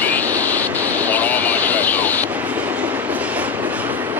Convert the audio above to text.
On all my tracks, over.